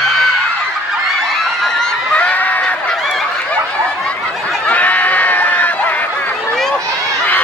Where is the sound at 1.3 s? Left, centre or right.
Centre.